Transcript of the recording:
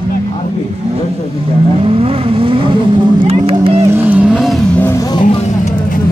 Árpi, rögtönzni kell, nem?